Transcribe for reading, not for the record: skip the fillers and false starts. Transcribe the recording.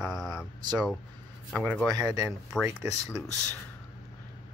So I'm going to go ahead and break this loose.